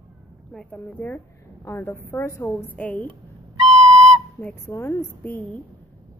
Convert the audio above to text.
My thumb is there. On the first hole is A. Next one is B.